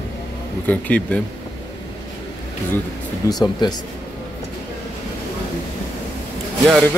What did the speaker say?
We can keep them to do some tests. Yeah.